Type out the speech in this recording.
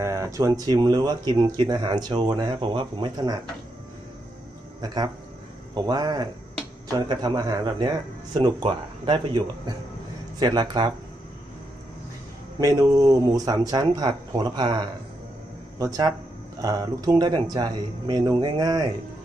ชวนชิมหรือว่ากินอาหารโชว์นะฮะผมว่าผมไม่ถนัด นะครับ ผมว่า ชวนกันทำอาหารแบบนี้สนุกกว่าได้ประโยชน์ เสร็จแล้วครับ เมนูหมูสามชั้นผัดโหระพา รสชาติ ลูกทุ่งได้ดั่งใจ เมนูง่ายๆ